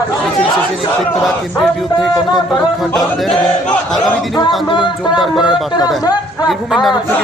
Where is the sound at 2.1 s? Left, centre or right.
Centre.